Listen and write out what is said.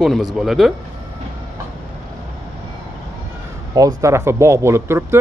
Balkonimiz bo'ladi. Oldi tarafi bog' bo'lib turibdi.